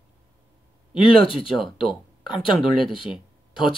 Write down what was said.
일러주죠. 또 깜짝 놀래듯이 더.